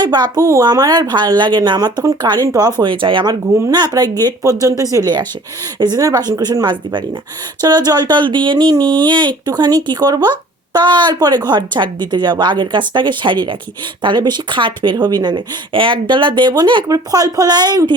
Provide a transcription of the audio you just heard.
বাপু আমার আর ভাল লাগে না, আমার তখন কারেন্ট অফ হয়ে যায়, আমার ঘুম না প্রায় গেট পর্যন্ত চলে আসে, এই জন্য আর বাসন কোসন মাজতে পারি না। চলো জল টল দিয়ে নিয়ে একটুখানি কী করব, তারপরে ঘর ঝাড় দিতে যাবো। আগের কাজটাকে সারিয়ে রাখি, তাহলে বেশি খাট বের হবি না। এক ডালা দেবো না, একবার ফল ফলায় উঠে।